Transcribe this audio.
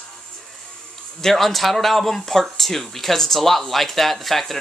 Their Untitled album, Part 2, because it's a lot like that. The fact that